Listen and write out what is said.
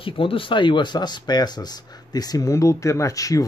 Que quando saiu essas peças desse mundo alternativo